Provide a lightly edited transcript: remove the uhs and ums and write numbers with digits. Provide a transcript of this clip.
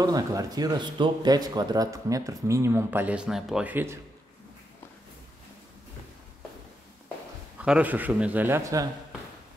Квартира 105 квадратных метров, минимум полезная площадь. Хорошая шумоизоляция.